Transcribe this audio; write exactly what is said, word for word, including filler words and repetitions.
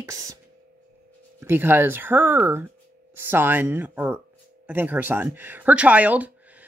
Because her son, or I think her son, her child,